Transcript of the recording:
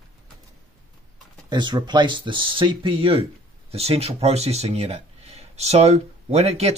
is replace the CPU, the central processing unit. So when it gets